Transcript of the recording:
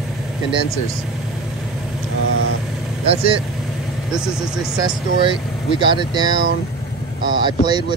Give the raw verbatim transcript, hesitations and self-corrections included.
condensers. Uh, that's it. This is a success story. We got it down. Uh, I played with